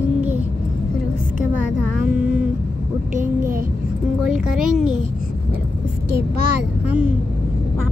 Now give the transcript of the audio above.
फिर उसके बाद हम उठेंगे, अंघोळ करेंगे, फिर उसके बाद हम।